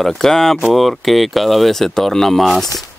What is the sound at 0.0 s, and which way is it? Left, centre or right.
Speech, centre.